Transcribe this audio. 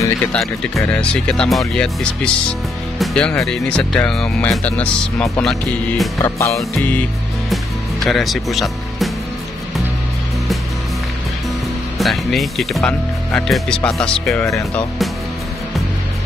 Ini kita ada di garasi, kita mau lihat bis-bis yang hari ini sedang maintenance maupun lagi perpal di garasi pusat. Nah, ini di depan ada bis Patas PO Haryanto.